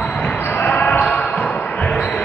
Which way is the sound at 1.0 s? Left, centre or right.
Centre.